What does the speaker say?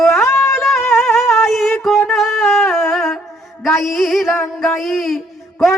आलाई कोण गाई लंगाई. कोण.